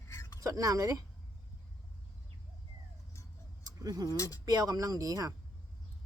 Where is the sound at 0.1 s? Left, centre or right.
Left.